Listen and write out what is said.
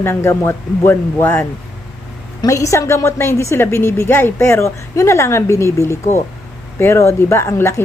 Ng gamot buwan-buwan. May isang gamot na hindi sila binibigay, pero yun na lang ang binibili ko. Pero 'di ba ang laki